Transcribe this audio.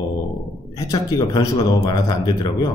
해찾기가 변수가 너무 많아서 안 되더라고요.